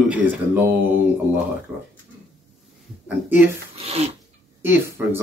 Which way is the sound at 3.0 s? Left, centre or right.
Centre.